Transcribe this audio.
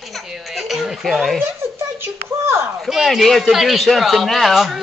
Can do it. Okay. I thought you crawled. Come on, you have to do something now.